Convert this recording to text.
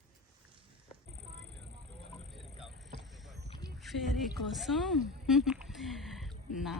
Fairy కోసం నా.